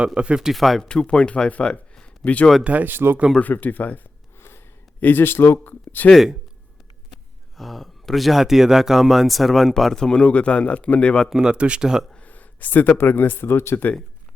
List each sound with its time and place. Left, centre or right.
0.0 s speech: right
0.5 s speech: centre
0.8 s speech: centre
1.5 s speech: left
2.6 s speech: right
3.4 s speech: left
4.4 s a sound: left
4.9 s speech: left
5.6 s a sound: left
7.1 s speech: centre; by 11.3 s left
11.3 s speech: centre
12.1 s a sound: left
13.1 s speech: left